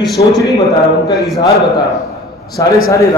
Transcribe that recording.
सोच नहीं बता रहा, उनका इजहार बता रहा। सारे सारे।